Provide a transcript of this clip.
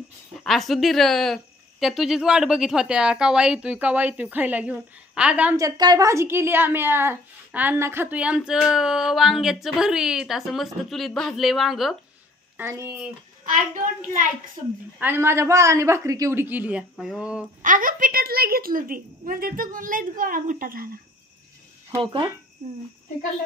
असू दे र, त्या तुझीच वाट बघित होत्या, कवा येतोय कवा येतोय खायला घेऊन. आज आमच्यात काय भाजी केली आम्ही, अण्णा खातोय आमचं वांग्याचं भरीत, असं मस्त चुलीत भाजलंय वांग. आणि I don't like सब्जी. आणि माझ्या बाळाने भाकरी केवढी केली आहे. अयो. अगं पिठात लय घेतलं ती, म्हणजे चुकून लयच गोळा मोठा झाला. हो का?